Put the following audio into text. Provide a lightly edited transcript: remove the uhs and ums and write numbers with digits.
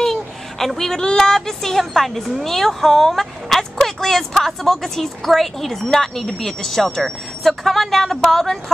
And we would love to see him find his new home as quickly as possible because he's great. He does not need to be at the shelter. So come on down to Baldwin.